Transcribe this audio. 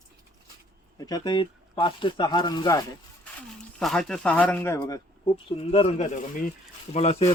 त्याच्यातही 5 ते 6 रंग आहे. सहाच्या सहा रंग आहे बघा, खूप सुंदर रंग आहे बघा. मी तुम्हाला असे.